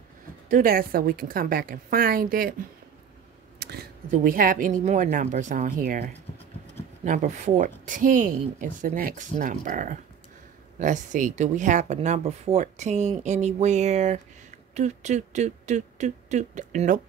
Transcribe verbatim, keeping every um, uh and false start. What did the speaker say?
Do that so we can come back and find it. Do we have any more numbers on here? Number fourteen is the next number. Let's see. Do we have a number fourteen anywhere? Do, do, do, do, do, do. Nope.